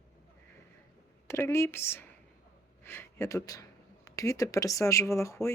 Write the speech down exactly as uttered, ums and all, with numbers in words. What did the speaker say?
Триліпс. Я тут квіти пересаджувала хої.